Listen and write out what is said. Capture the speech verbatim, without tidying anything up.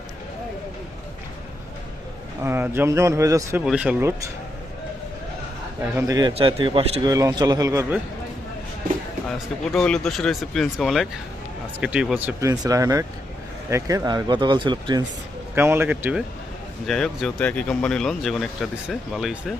জমজমাট হয়ে যাচ্ছে বরিশাল রুট। এখান থেকে চার থেকে পাঁচটি করে লঞ্চ চলাচল করবে। আর আজকে পটুয়াখালীর উদ্দেশ্যে রয়েছে প্রিন্স কামাল এক। আজকে টিপ হচ্ছে প্রিন্স রায়হান এক একের, আর গতকাল ছিল প্রিন্স কামাল একের টিপে। যাই হোক, যেহেতু একই কোম্পানির লঞ্চ, যে কোনো একটা দিছে, ভালো হয়েছে।